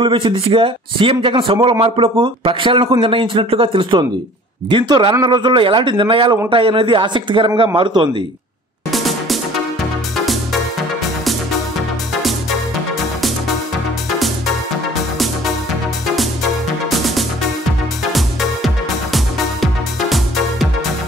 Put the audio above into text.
వేసే దిశగా సీఎం జగన్ సమూల మార్పులకు ప్రక్షాళనకు నిర్ణయించినట్లుగా తెలుస్తోంది. దీంతో రానున్న రోజుల్లో ఎలాంటి నిర్ణయాలు ఉంటాయనేది ఆసక్తికరంగా మారుతోంది.